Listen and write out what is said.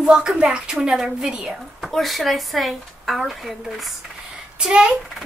Welcome back to another video. Or should I say, our pandas. Today,